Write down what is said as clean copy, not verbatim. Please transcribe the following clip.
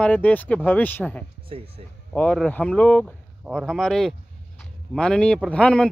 हमारे देश के भविष्य हैं। सही सही। और हम लोग और हमारे माननीय प्रधानमंत्री।